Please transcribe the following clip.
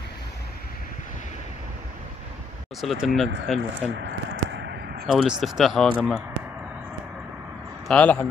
صلاة النبي. حلو حلو. أول استفتاح اهو يا جماعة. تعالى يا حاج.